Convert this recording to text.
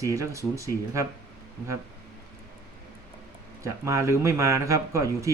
4 แล้วก็ 04 นะครับ จะมาหรือไม่มานะครับ ก็อยู่ที่